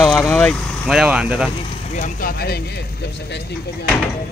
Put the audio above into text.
बात में भाई मजा बांध देता। अभी हम तो आते रहेंगे जब से टेस्टिंग को भी आएंगे।